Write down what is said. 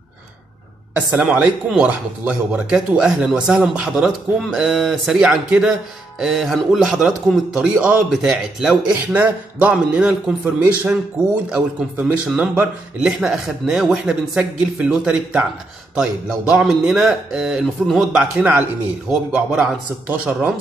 السلام عليكم ورحمة الله وبركاته، أهلا وسهلا بحضراتكم. سريعا كده هنقول لحضراتكم الطريقة بتاعت لو إحنا ضاع مننا ال confirmation code أو ال confirmation number اللي إحنا اخدناه وإحنا بنسجل في ال lottery بتاعنا. طيب لو ضاع مننا المفروض ان هو اتبعت لنا على الإيميل، هو بيبقى عبارة عن 16 رمز.